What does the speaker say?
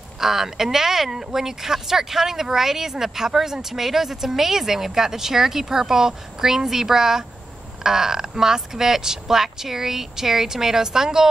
And then when you start counting the varieties and the peppers and tomatoes, it's amazing. We've got the Cherokee Purple, Green Zebra, Moscovitch, Black Cherry, Cherry Tomato, Sun.